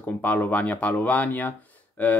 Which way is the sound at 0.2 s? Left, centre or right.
Centre.